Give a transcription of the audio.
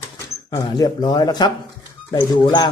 เรียบร้อยแล้วครับ ได้ดูร่าง